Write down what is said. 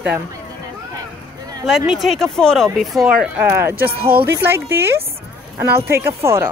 Them. Let me take a photo before, just hold it like this and I'll take a photo.